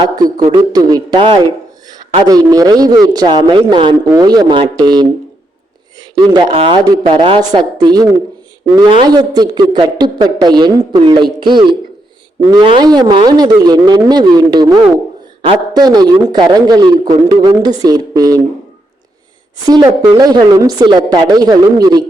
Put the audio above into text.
வாக்கு கொடுத்துவிட்டால் அதை நிறைவேற்றாமல் நான் ஓய மாட்டேன். இந்த ஆதி பராசக்தியின் நியாயத்திற்கு கட்டுப்பட்ட என் பிள்ளைக்கு நியாயமானது என்னென்ன வேண்டுமோ அத்தனையும் கரங்களில் கொண்டு வந்து சேர்ப்பேன். சில பிழைகளும் சில தடைகளும்.